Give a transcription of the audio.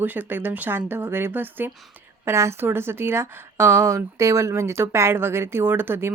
बघू शकता एकदम शांत वगैरे बसते. पण आज थोडंसं तिला टेबल म्हणजे तो पॅड वगैरे ती ओढत होती.